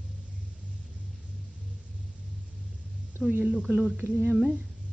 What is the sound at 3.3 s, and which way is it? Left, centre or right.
Speech, right.